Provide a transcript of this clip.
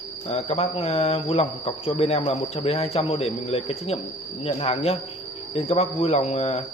Các bác vui lòng cọc cho bên em là 100 đến 200 thôi để mình lấy cái trách nhiệm nhận hàng nhé. Nên các bác vui lòng.